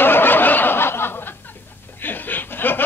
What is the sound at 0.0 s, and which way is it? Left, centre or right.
Snicker, left.